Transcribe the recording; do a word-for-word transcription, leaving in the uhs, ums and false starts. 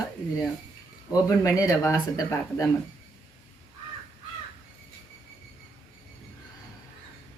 இதில் ஓப்பன் பண்ணி இதில் வாசத்தை பார்க்க தான்.